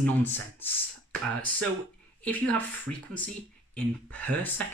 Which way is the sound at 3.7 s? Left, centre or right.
Centre.